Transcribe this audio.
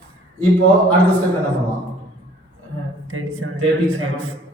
இப்போ அடுத்த ஸ்டெப் என்ன பண்ணலாம்? 37. 37.